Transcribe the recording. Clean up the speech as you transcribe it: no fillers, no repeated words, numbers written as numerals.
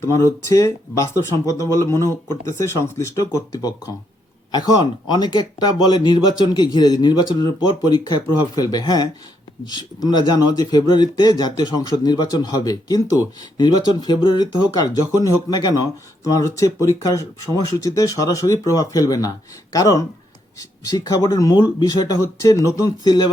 তোমার হচ্ছে বাস্তবসম্মত বলে মনে করতেছে সংশ্লিষ্ট কর্তৃপক্ষ। এখন অনেকে একটা বলে নির্বাচনকে ঘিরে যে নির্বাচনের উপর পরীক্ষায় প্রভাব ফেলবে। হ্যাঁ, তোমরা জানো যে ফেব্রুয়ারিতে জাতীয় সংসদ নির্বাচন হবে, কিন্তু নির্বাচন ফেব্রুয়ারিতে হোক আর যখনই হোক না কেন তোমার হচ্ছে পরীক্ষার সময়সূচিতে সরাসরি প্রভাব ফেলবে না। কারণ শিক্ষা বোর্ডের মূল বিষয়টা হচ্ছে নতুন সিলেবাস।